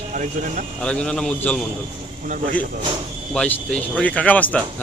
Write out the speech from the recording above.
আরেকজনের নাম? আরেকজনের নাম উজ্জ্বল মণ্ডল। ওনার বয়স কত হবে? 22-23। ওরা কি কাকা বাস্তা?